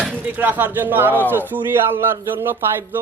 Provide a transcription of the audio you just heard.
দিক রাখার জন্য, আর হচ্ছে চুরি আলনার জন্য পাইপ।